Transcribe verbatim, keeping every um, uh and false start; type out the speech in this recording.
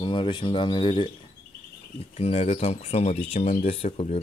Bunlara şimdi anneleri ilk günlerde tam kusamadığı için ben destek oluyorum.